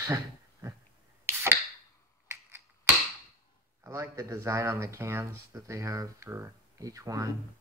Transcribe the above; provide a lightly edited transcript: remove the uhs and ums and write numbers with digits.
I like the design on the cans that they have for each one.